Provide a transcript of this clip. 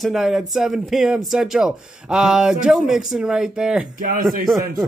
Tonight at 7 p.m. Central. Joe Mixon right there. Gotta say Central.